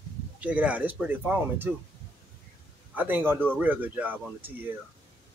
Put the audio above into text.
Check it out. It's pretty foamy too. I think it's gonna do a real good job on the TL.